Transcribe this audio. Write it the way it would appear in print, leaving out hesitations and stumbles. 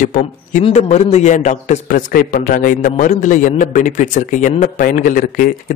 இந்த மருந்து ஏன் டாக்டர்ஸ் பிரெஸ்கிரைப் பண்றாங்க, இந்த மருந்துல என்ன பெனிஃபிட்ஸ் இருக்கு, என்ன பயன்கள் இருக்கு,